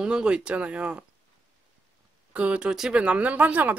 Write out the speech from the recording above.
먹는 거 있잖아요. 그 저 집에 남는 반찬 같은.